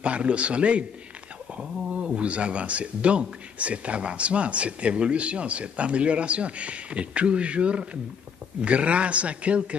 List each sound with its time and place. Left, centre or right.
0.0 s a man's voice: right
2.0 s a man's voice: right